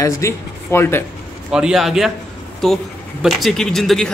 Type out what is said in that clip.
SD fault है और ये आ गया तो बच्चे की भी ज़िंदगी।